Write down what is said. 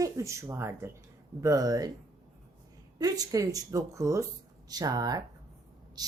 3 vardır. Böl. 3 kere 3 9 çarp.